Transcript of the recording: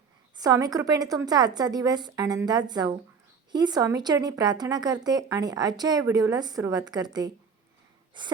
स्वामी कृपेने तुमचा आजचा दिवस आनंदात जावो ही स्वामीचरणी प्रार्थना करते आणि आजच्या या व्हिडिओला सुरुवात करते.